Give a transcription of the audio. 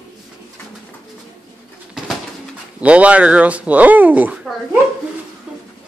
A little lighter, girls. Oh!